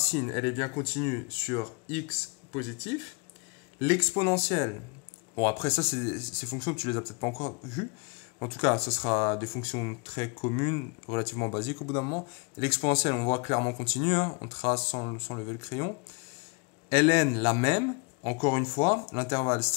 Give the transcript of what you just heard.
Racine, elle est bien continue sur x positif. L'exponentielle, bon après ça, ces fonctions, tu les as peut-être pas encore vues. En tout cas, ce sera des fonctions très communes, relativement basiques au bout d'un moment. L'exponentielle, on voit clairement continue, hein, on trace sans lever le crayon. Ln, la même, encore une fois, l'intervalle.